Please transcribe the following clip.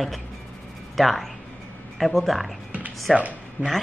Like, die. I will die. So, not